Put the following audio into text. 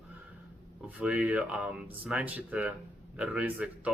Ви зменшите ризик.